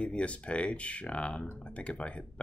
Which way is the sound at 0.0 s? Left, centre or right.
Left.